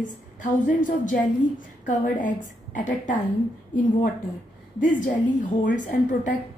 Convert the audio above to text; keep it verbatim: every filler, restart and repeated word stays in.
Thousands of jelly covered eggs at a time in water. This jelly holds and protects.